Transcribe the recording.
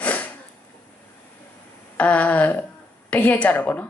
အာတရက်ကြတော့ပေါ့နော်။